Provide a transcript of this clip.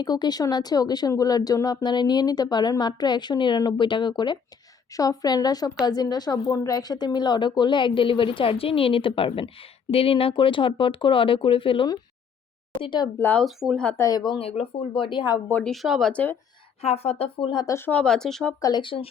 Occasion আছে, ওকেশনগুলোর জন্য আপনারা নিয়ে নিতে পারেন মাত্র 199 টাকা করে। সব ফ্রেন্ডরা, সব কাজিনরা, সব বোনরা একসাথে মিলে অর্ডার করলে এক ডেলিভারি চার্জে নিয়ে নিতে পারবেন। দেরি না করে ঝটপট করে অর্ডার করে ফেলুন। প্রতিটা ব্লাউজ ফুল হাতা এবং এগুলো full body, half body সব আছে, হাফ হাতা, ফুল হাতা সব আছে, সব কালেকশন।